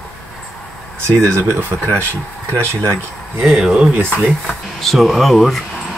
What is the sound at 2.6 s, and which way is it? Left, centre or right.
Speech, right.